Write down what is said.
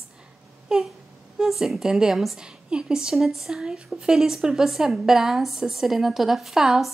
E nos entendemos. E a Cristina diz: ai, fico feliz por você, abraça a Serena toda falsa.